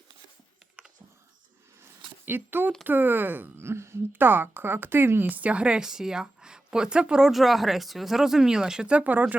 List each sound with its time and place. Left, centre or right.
2.2 s speech: right
5.4 s a woman's voice: centre